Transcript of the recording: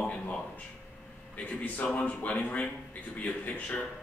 And large. It could be someone's wedding ring, it could be a picture,